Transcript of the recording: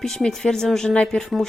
Piśmie twierdzą, że najpierw musi.